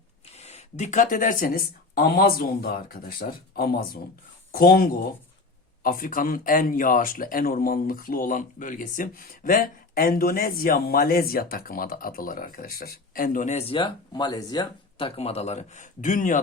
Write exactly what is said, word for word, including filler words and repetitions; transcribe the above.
Dikkat ederseniz Amazon'da arkadaşlar, Amazon, Kongo, Afrika'nın en yağışlı, en ormanlıklı olan bölgesi ve Endonezya, Malezya takım adaları arkadaşlar. Endonezya, Malezya takım adaları. Dünya.